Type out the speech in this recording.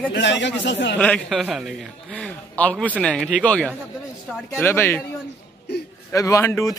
लड़ाई का किस्सा सुना लेंगे, आपको भी सुनाएंगे। ठीक हो गया? चले भाई, 1 2।